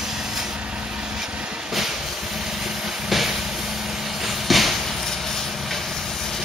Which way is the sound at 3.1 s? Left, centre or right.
Centre.